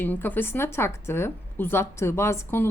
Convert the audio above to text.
Kafasına taktığı, uzattığı bazı konular.